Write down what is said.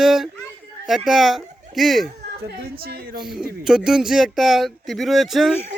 একটা কি 14 ইঞ্চি একটা টিভি রয়েছে।